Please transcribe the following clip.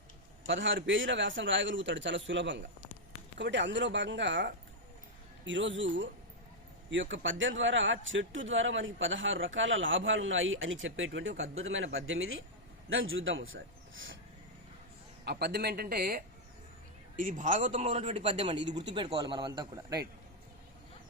16 పేజీల వ్యాసం రాయగలుగుతాడు చాలా సులభంగా. కాబట్టి అందులో భాగంగా ఈరోజు ఈ యొక్క పద్యం ద్వారా, చెట్టు ద్వారా మనకి 16 రకాల లాభాలు ఉన్నాయి అని చెప్పేటువంటి ఒక అద్భుతమైన పద్యం ఇది. దాన్ని చూద్దాం ఒకసారి. ఆ పద్యం ఏంటంటే, ఇది భాగవతంలో ఉన్నటువంటి పద్యం అండి. ఇది గుర్తుపెట్టుకోవాలి మనం అంతా కూడా, రైట్.